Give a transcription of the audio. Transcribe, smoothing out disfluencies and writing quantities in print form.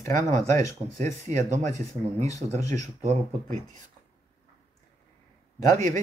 Stranama daješ koncesije, a domaće stanovništvo držiš u toru pod pritiskom. Da li je već